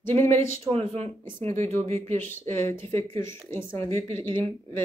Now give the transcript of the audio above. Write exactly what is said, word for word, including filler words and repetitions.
Cemil Meriç çoğunuzun ismini duyduğu büyük bir e, tefekkür insanı, büyük bir ilim ve